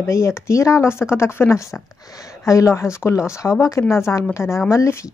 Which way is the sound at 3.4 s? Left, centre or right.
Centre.